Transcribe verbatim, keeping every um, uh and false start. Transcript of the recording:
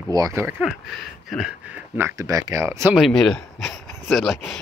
Walked over, I kind of, kind of knocked it back out. Somebody made a said like,